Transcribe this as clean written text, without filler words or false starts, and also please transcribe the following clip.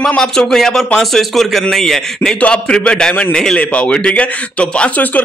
आप सबको यहाँ पर 500 स्कोर करना ही है, नहीं तो आप free fire diamond नहीं ले पाओगे, ठीक है। तो 500 स्कोर।